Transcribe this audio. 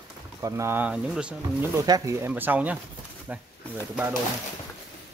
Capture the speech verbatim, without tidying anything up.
Còn uh, những đôi, những đôi khác thì em về sau nhé. Đây, về được ba đôi thôi.